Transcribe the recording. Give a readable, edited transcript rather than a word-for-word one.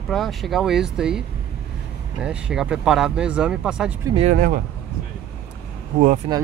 Pra chegar ao êxito aí, né? Chegar preparado no exame e passar de primeira, né, Juan? Juan finalizou.